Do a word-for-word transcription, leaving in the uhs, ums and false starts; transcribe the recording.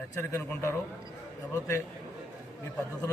హెచ్చరిక అనుకుంటారో లేకపోతే మీ పద్ధతిలో.